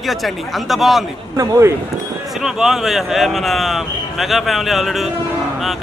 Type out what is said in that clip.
వచ్చండి, అంత బాగుంది మూవీ. సినిమా బాగుంది భయ్య. మన మెగా ఫ్యామిలీ అల్లుడు.